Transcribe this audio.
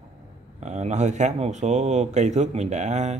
Nó hơi khác với một số cây thước mình đã.